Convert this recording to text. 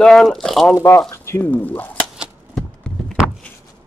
Done on box 2.